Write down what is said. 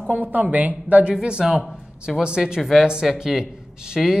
Como também da divisão. Se você tivesse aqui x